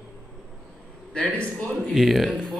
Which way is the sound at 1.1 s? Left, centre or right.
Left.